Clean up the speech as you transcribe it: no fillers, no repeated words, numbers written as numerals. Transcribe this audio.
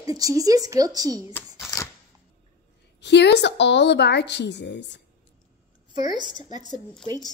The cheesiest grilled cheese. Here's all of our cheeses. First, let's grate